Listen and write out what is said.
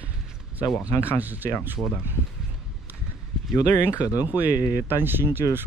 在网上看是这样说的。有的人可能会担心，就是说。